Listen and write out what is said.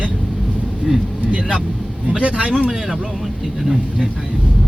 ติดอันดับของประเทศไทยมั้งไม่ได้ระดับโลกมั้งติดอันดับประเทศไทย